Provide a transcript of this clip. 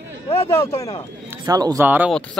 Sal uzoqroq o'tirsa.